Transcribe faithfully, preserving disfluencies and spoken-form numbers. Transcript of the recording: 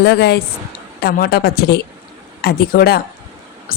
Hello guys, tomato పచ్చడి, అది కూడా.